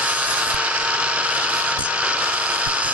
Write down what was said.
(no speech)